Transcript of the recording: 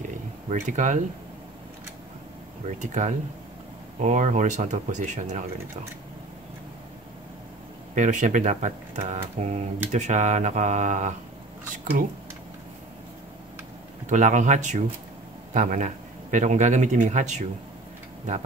Okay, vertical, vertical, or horizontal position na nakaganito. Pero syempre dapat kung dito siya naka-screw at wala kang hot shoe, tama na. Pero kung gagamitin mo yung hot shoe, dapat